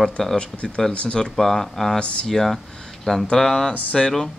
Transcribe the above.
La otra patita del sensor va hacia la entrada 0.